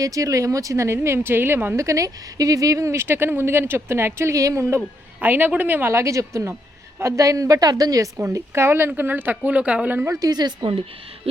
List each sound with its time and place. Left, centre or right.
0.0 s a woman's voice: right
1.0 s a woman's voice: right
1.7 s speech: right
5.2 s a woman's voice: right
5.9 s a woman's voice: right
8.3 s speech: right
9.0 s speech: right
10.1 s speech: right